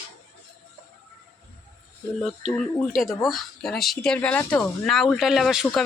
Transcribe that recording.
এগুলো উল্টে দেবো, কেন শীতের বেলা তো না উল্টালে আবার শুকাবে।